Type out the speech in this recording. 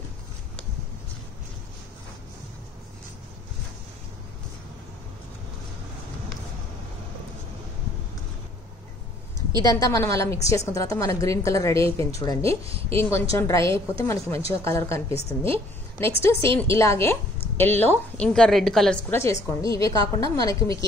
ఇదంతా మనం అలా మిక్స్ చేసుకున్న తర్వాత మన green colour ready అయిపోయింది చూడండి. ఇది ఇంకొంచెం డ్రై అయిపోతే మనకి మంచిగా కలర్ కనిపిస్తుంది. నెక్స్ట్ సేమ్ ఇలాగే ఎల్లో ఇంకా రెడ్ కలర్స్ కూడా చేసుకోండి. ఇవే కాకుండా మనకి మీకు